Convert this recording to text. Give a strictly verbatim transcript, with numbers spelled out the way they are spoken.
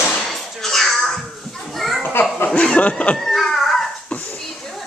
Mister What are you doing?